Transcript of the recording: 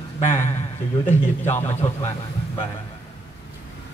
បាទយូរៗទៅរៀបចំមួយឈុតបាទបាទ។